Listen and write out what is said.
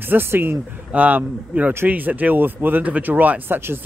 Existing treaties that deal with individual rights, such as